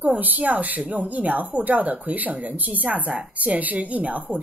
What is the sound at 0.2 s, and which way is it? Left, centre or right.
Speech, right.